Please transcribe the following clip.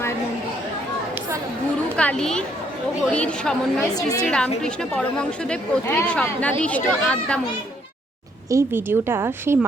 মায়ের মন্দির। গুরু কালী ও হরির সমন্বয় শ্রী শ্রী রামকৃষ্ণ পরমহংসদেব কর্তৃক স্বপ্নাদিষ্ট আদ্যা মন্দির। এই ভিডিওটা সেই।